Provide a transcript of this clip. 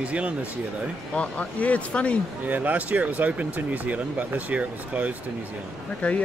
New Zealand this year though. Yeah, it's funny. Yeah, last year it was open to New Zealand, but this year it was closed to New Zealand. Okay, yeah.